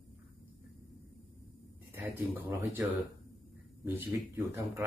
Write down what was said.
ที่แท้จริงของเราให้เจอ มีชีวิตอยู่ท่ามกลาง